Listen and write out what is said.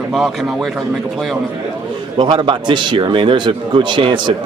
The ball came my way, I tried to make a play on it. Well, what about this year? I mean, there's a good chance that